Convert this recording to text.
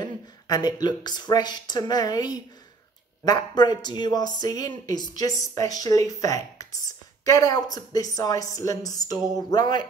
And it looks fresh to me. That bread you are seeing is just special effects. Get out of this Iceland store right